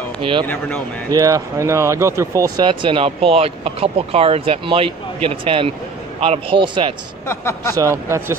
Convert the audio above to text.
Yep. You never know, man. Yeah, I know. I go through full sets and I'll pull out a couple cards that might get a 10 out of whole sets. So that's just